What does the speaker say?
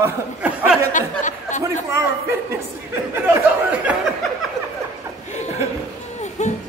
I'm at the 24-hour fitness.